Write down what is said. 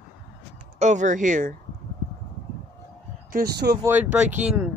Over here. Just to avoid breaking